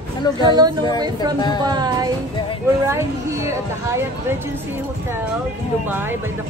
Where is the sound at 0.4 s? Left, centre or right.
Centre.